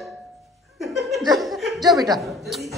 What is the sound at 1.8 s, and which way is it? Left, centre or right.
Speech, centre.